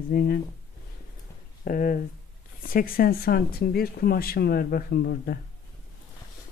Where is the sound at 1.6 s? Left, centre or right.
Left.